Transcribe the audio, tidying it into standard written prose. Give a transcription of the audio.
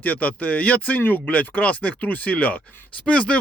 Этот, Яценюк, блядь, в красных труселях. Спиздив.